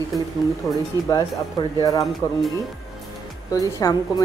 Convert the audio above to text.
के लिए पीऊँगी थोड़ी सी, बस अब थोड़ी देर आराम करूँगी। तो जी शाम को मैं।